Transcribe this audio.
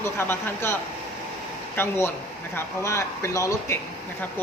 ลูกค้าบางท่านก็ กังวลนะครับ เพราะว่าเป็นล้อรถเก๋งนะครับ